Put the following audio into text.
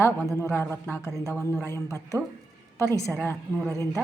164ರಿಂದ 180, ಪರಿಸರ 100ರಿಂದ.